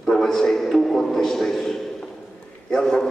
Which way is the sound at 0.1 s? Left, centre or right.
Centre.